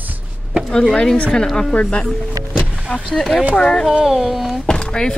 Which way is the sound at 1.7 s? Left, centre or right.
Left.